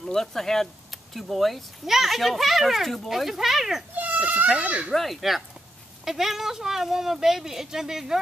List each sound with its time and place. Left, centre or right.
0.0 s speech: centre
3.9 s goat: right
4.6 s speech: right
4.9 s speech: centre